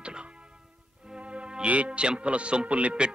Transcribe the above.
ఏ చెంపల సొంపుల్ని.